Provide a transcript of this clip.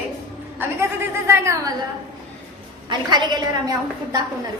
आम्ही कसं दिसतोय सांगा आम्हाला. आणि खाली गेल्यावर आम्ही आउटपुट दाखवणार.